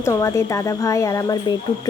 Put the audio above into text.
তোমাদের দাদা ভাই আর আমার বেটু।